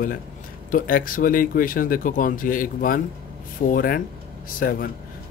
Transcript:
है। तो x वाली इक्वेशन देखो कौन सी है, एक 1, 4 एंड 7।